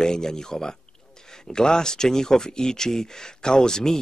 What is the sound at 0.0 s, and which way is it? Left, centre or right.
Speech, left.